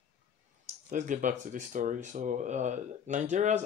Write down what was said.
Let's get back to this story. So, Nigeria's